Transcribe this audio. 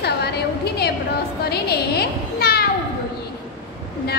સવારે ઉઠીને બ્રશ કરીને નાહવું જોઈએ.